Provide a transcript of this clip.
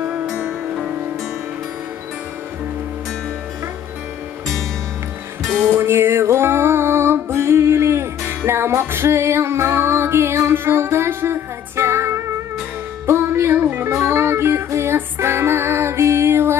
У него были намокшие ноги, он шел дальше, хотя помнил многих и остановила.